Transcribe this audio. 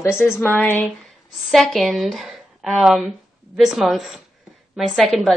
This is my second, this month, my second